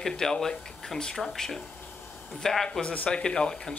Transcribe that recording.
Psychedelic construction. That was a psychedelic construction.